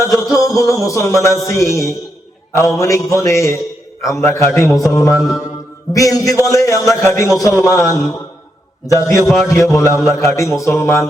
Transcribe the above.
যতগুলো মুসলমান আছি, আওয়ামী লীগ বলে আমরা খাঁটি মুসলমান, বিএনপি বলে আমরা খাঁটি মুসলমান, জাতীয় পার্টিও বলে আমরা খাঁটি মুসলমান।